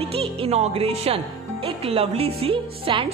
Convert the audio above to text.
कि इनॉग्रेशन एक लवली सी सैंड।